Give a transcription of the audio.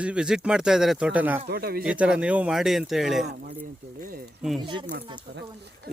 Visit ಮಾಡ್ತಾ ಇದ್ದಾರೆ ತೋಟನ, ಈ ಥರ ನೀವು ಮಾಡಿ ಅಂತ ಹೇಳಿ. ಮಾಡಿ ಅಂತೇಳಿ ವಿಸಿಟ್ ಮಾಡ್ತಾ ಇರ್ತಾರೆ.